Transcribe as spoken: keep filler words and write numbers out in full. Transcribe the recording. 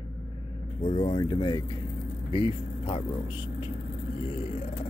We're going to make beef pot roast. Yeah.